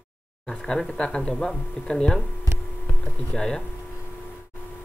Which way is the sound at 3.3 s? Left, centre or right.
Centre.